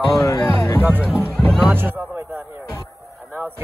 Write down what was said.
The notch is all the way down here. And now it's